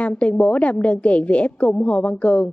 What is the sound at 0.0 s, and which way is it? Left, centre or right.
Speech, left.